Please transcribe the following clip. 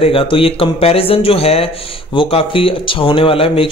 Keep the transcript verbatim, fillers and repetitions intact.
तो ये कंपैरिजन जो है वो काफ़ी अच्छा होने वाला है। मेक।